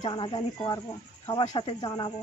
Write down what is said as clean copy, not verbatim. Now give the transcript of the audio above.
জানাজানি করব, সবার সাথে জানাবো।